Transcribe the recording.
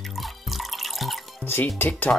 See, TikTok.